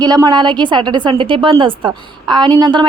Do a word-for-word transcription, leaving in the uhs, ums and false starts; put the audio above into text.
गेला म्हणाला की सॅटर्डे संडे ते बंद असतं. आणि नंतर.